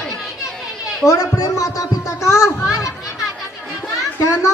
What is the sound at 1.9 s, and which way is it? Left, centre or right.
Music, left.